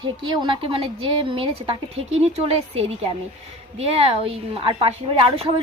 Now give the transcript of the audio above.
ঠেকিয়ে ওনাকে, মানে যে মেরেছে তাকে ঠেকিয়ে নিয়ে চলে এসেছি এদিকে আমি। দিয়ে ওই আর পাশের বাড়ি আরও সবাই।